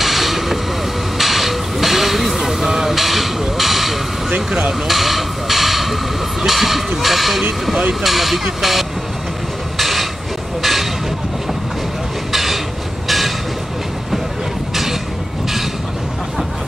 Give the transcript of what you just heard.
Tenkrát, no. Teď si pustím katolit, mají tam na digitál.